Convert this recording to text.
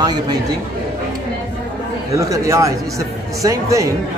Tiger painting. They look at the eyes. It's the same thing.